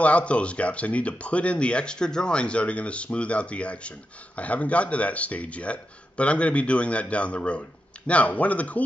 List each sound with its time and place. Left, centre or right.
0.0 s speech: left